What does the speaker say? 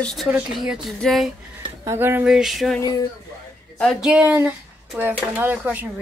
It's Twitter Kid here today. I'm gonna be showing you again with another question.